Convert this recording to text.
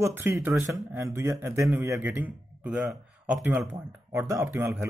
Or three iteration, and then we are getting to the optimal point or the optimal value.